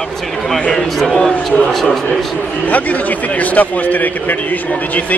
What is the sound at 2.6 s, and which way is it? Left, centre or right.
A man's voice, left.